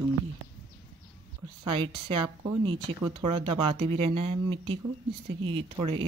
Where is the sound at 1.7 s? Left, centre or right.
Right.